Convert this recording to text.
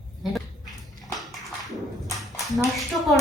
নষ্ট।